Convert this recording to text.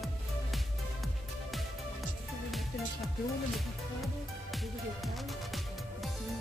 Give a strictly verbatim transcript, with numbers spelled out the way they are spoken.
Eine Schablone mit der Farbe, so wie.